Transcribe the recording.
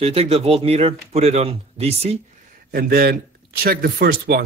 So you take the voltmeter, put it on DC, and then check the first one.